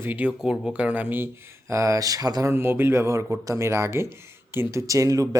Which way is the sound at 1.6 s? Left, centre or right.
Right.